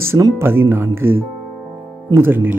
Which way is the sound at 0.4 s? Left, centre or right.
Right.